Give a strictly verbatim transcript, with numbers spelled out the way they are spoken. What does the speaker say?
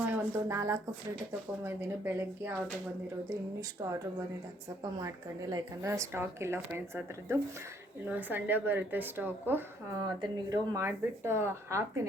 ಒಂದು ನಾಲ್ಕು ಪ್ರಿಂಟ್ ತೊಗೊಂಬಂದಿದ್ದೀನಿ. ಬೆಳಗ್ಗೆ ಆರ್ಡ್ರ್ ಬಂದಿರೋದು, ಇನ್ನಿಷ್ಟು ಆರ್ಡ್ರ್ ಬಂದಿದೆ. ಅದು ಸ್ವಲ್ಪ ಮಾಡ್ಕೊಂಡಿಲ್ಲ, ಯಾಕಂದರೆ ಸ್ಟಾಕ್ ಇಲ್ಲ ಫ್ರೆಂಡ್ಸ್ ಅದರದ್ದು. ಇನ್ನು ಸಂಡೇ ಬರುತ್ತೆ ಸ್ಟಾಕು. ಅದನ್ನು ವಿಡಿಯೋ ಮಾಡಿಬಿಟ್ಟು ಹಾಕ್ತೀನಿ.